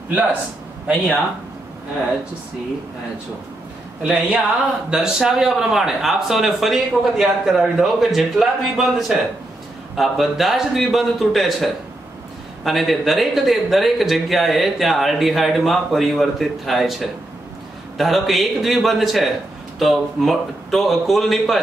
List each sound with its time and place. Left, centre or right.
0.1 s a man's voice: right
4.0 s speech: centre